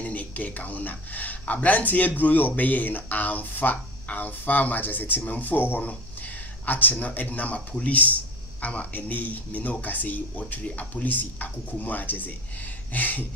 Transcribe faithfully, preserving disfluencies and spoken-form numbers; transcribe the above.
Ne ne kɛka ho na aberanteɛ aduro yi a ɔbɛyɛɛ no amfa amfa ama kyerɛ sɛ temamfoɔ wɔ hɔ no akye no de no ama police ama ɛnɛ yi me ne wo kasa yi, wɔtwere apolisi akoko mu a kyerɛ sɛ.